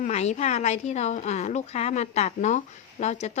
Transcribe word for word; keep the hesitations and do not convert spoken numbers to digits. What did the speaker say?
ไหมผ้าอะไรที่เราลูกค้ามาตัดเนาะเราจะ